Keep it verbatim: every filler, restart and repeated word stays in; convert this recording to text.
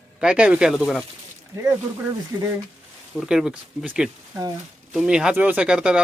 काय काय विकायला दुकानात? हे काय कुरकुरे बिस्किट आहे. कुरकुरे बिस्किट. हा. तुम्ही हाच व्यवसाय करता?